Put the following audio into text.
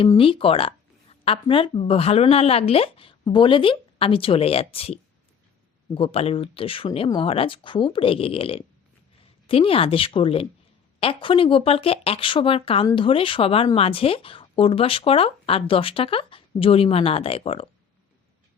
এমনিই করা। আপনার ভালো না লাগলে বলে দিন, আমি চলে যাচ্ছি। গোপালের উত্তর শুনে মহারাজ খুব রেগে গেলেন। তিনি আদেশ করলেন, এক্ষুনি গোপালকে 100 বার কান ধরে সবার মাঝে ওঠবাস করাও আর 10 টাকা জরিমানা আদায় করো।